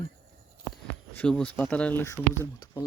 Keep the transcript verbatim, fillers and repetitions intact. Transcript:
সবুজ পাতাটা হলো সবুজের মতো।